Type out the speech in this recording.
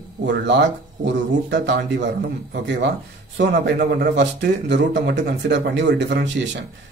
ஒரு லாக் ஒரு ரூட்டை தாண்டி வரணும். ஓகேவா? ஸோ நான் இப்போ என்ன பண்ணுறேன், ஃபர்ஸ்ட் இந்த ரூட்டை மட்டும் கன்சிடர் பண்ணி ஒரு டிஃபரன்ஷியேஷன்.